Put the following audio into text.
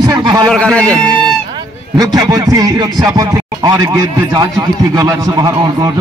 रक्षापंथी और गेंद जा चुकी थी गोल से बाहर और।